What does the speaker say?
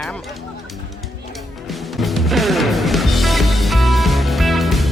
ำ